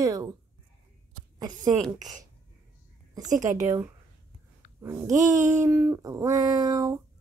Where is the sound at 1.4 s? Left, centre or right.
Centre.